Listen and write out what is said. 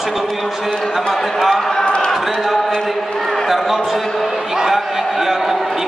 Przygotują się na matę A Trela Eryk Tarnobrzeg i Gagik Jakub.